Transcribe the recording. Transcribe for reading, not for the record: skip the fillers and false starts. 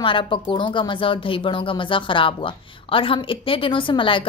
हमारा पकौड़ों का मज़ा और दही बड़ों का मज़ा ख़राब हुआ। और हम इतने दिनों से मलाइका।